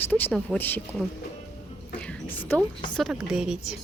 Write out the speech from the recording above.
Штучна в горщику 149.